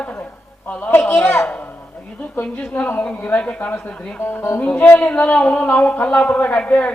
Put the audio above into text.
ಅಲ್ಲ, ಇದು ಕಂಜೂಸ್ ನನ್ನ ಮಗನ ಗಿರಾಕಿ ಕಾಣಿಸ್ತೈತ್ರಿ. ಮುಂಜಾನಿಂದ ಅವನು ನಾವು ಕಲ್ಲಾಪುರದಾಗ ಅಡ್ಡೆ.